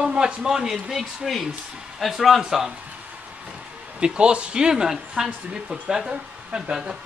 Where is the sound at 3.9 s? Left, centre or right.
Centre.